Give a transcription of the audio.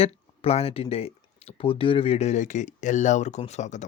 പ്ലാനറ്റിന്റെ പുതിയൊരു വീഡിയോയിലേക്ക് എല്ലാവർക്കും സ്വാഗതം.